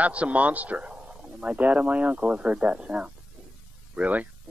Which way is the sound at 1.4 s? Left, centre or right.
Right.